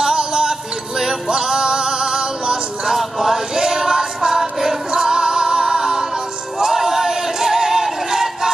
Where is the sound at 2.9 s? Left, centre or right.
Centre.